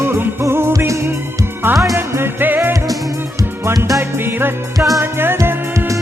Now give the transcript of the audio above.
പൂവിൻ ആഴങ്ങൾ തേടും വണ്ടായി പിറക്കാഞ്ഞതെന്തേ?